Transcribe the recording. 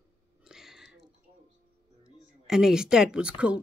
And his dad was called